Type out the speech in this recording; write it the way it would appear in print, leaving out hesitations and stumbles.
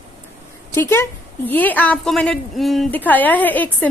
ठीक है, ये आपको मैंने दिखाया है एक।